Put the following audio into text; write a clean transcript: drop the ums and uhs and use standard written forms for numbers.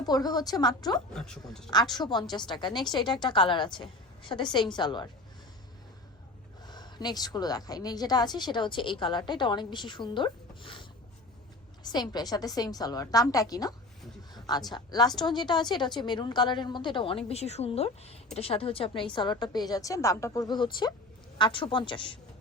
পড়বে হচ্ছে মাত্র 850। 850 টাকা। নেক্সট এটা একটা কালার আছে, সাথে সেম সালোয়ার। নেক্সট গুলো দেখাই। নেক্সট যেটা আছে সেটা হচ্ছে এই কালারটা, এটা অনেক বেশি সুন্দর, সেম প্রাইস, সাথে সেম সালোয়ার, দামটা কি না? আচ্ছা, লাস্ট ওয়ান যেটা আছে এটা হচ্ছে মেরুন কালারের মধ্যে, এটা অনেক বেশি সুন্দর। এটার সাথে হচ্ছে আপনার এই সালোয়ারটা পেয়ে যাচ্ছেন, দামটা পড়বে হচ্ছে 850।